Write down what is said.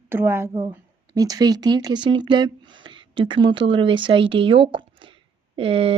Drago. Mid fake değil kesinlikle. Döküm hataları vesaire yok.